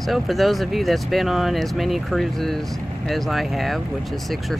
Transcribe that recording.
So for those of you that's been on as many cruises as I have, which is 6 or